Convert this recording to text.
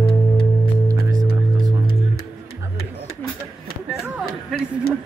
Hai visto che la foto sono?